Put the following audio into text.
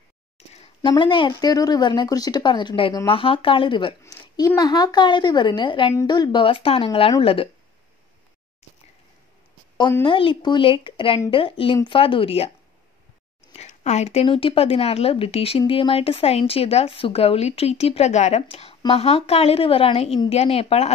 നമ്മൾ നേരത്തെ ഒരു റിവറിനെ കുറിച്ചിട്ട് പറഞ്ഞിട്ടുണ്ടായിരുന്നു, മഹാകാളി റിവർ. ഈ മഹാകാളി റിവറിന് രണ്ട് ഉത്ഭവ സ്ഥാനങ്ങളാണുള്ളത്. ഒന്ന് ലിപുലേഖ്, രണ്ട് ലിംഫാദൂരിയ. 1816 ബ്രിട്ടീഷ് ഇന്ത്യയുമായിട്ട് സൈൻ ചെയ്ത സുഗൗളി ട്രീറ്റി പ്രകാരം മഹാകാളി റിവറാണ് ഇന്ത്യ നേപ്പാൾ.